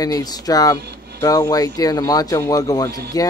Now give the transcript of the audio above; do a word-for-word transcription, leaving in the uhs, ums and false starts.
Strap, Bell right there, the Macho logo once again.